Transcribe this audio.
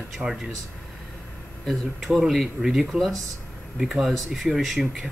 Charges is totally ridiculous, because if you're issuing